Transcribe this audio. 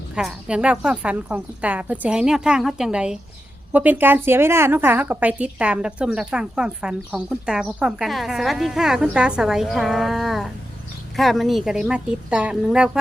ค่ะ เรื่องราวความฝันของคุณตาเพิ่นสิให้แนวทางเฮาจังใด บ่เป็นการเสียเวลาเนาะค่ะเฮาก็ไปติดตามรับชมรับฟังความฝันของคุณตาพร้อมๆกันค่ะ สวัสดีค่ะ คุณตาสวัยค่ะ ค่ะมื้อนี้ก็ได้มาติดตามเรื่องราวความ